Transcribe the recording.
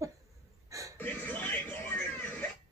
It's light, Gordon!